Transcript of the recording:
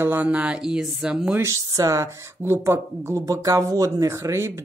Сделана из мышц глубоководных рыб.